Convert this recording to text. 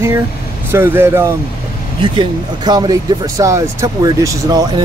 Here so that you can accommodate different size Tupperware dishes and all. And